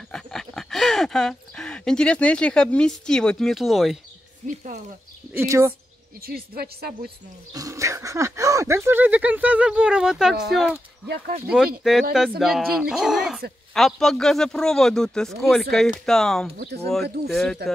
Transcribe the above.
Интересно, если их обмести вот метлой. Сметала. И чё? И через 2 часа будет снова. Так слушай, до конца забора вот так все. Я каждый день, вот это да. Лариса, У меня день начинается. А по газопроводу-то сколько Лариса, их там? Вот в этом году у всех так.